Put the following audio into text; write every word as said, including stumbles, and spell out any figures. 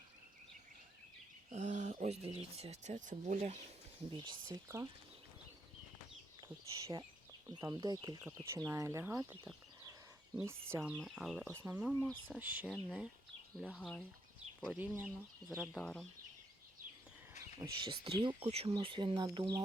Ось дивіться, ця цибуля більш стійка. Тут ще там декілька починає лягати так місцями, але основна маса ще не лягає порівняно з радаром. Ось ще стрілку чомусь він надумав.